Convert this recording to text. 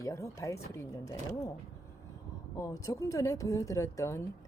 여러 바이솔이 있는데요. 조금 전에 보여드렸던